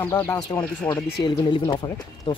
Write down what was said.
আমরা দারাজ থেকে অনেক কিছু অর্ডার দিচ্ছি 11-11 অফারে। তো।